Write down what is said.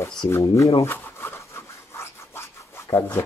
Всему миру, как.